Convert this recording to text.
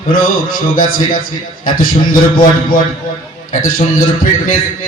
রোগ শোক আছে, এত সুন্দর বডি, এত সুন্দর ফিটনেস।